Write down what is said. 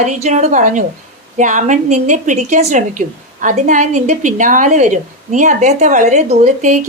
മാരീചനോട് പറഞ്ഞു, രാമൻ നിന്നെ പിടിക്കാൻ ശ്രമിക്കും. അതിനായി നിന്റെ പിന്നാലെ വരും. നീ അദ്ദേഹത്തെ വളരെ ദൂരത്തേക്ക്